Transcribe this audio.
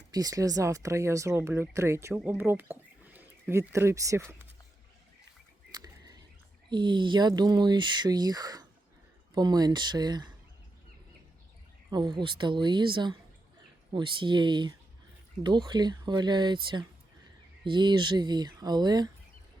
Післязавтра я зроблю третю обробку від трипсів. І я думаю, що їх поменшає. Августа Луїза. Ось є і дохлі валяються, є і живі, але